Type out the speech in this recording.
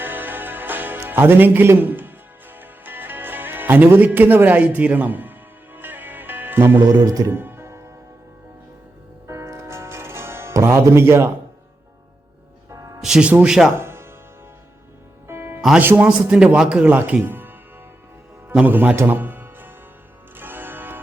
അതിനെങ്കിലും അനുവദിക്കുന്നവരായി തീരണം നമ്മൾ ഓരോരുത്തരും. പ്രാഥമിക ശുശ്രൂഷ ആശ്വാസത്തിൻ്റെ വാക്കുകളാക്കി നമുക്ക് മാറ്റണം.